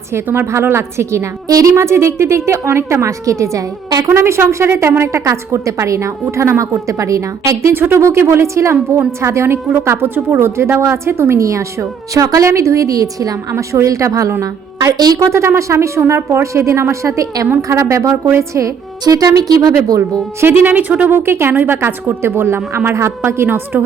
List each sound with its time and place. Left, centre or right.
0.3 s speech: right
1.5 s speech: right
1.7 s a woman's voice: right
4.1 s a woman's voice: right
7.7 s a woman's voice: right
13.5 s a woman's voice: right
14.9 s speech: right
15.3 s a woman's voice: right
19.0 s speech: right
20.4 s speech: right
21.1 s speech: right